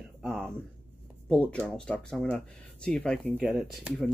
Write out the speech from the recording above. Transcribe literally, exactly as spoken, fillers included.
um, bullet journal stuff, because I'm gonna see if I can get it even.